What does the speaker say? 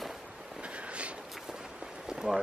Right.